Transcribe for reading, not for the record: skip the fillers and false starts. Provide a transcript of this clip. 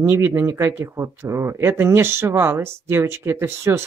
Не видно никаких вот, это не сшивалось, девочки, это все.